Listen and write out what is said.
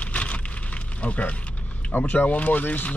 Okay, I'm gonna try one more of these.